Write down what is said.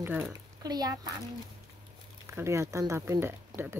Ndak kelihatan. Kelihatan tapi ndak.